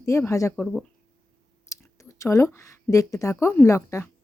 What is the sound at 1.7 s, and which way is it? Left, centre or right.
A woman's voice, left.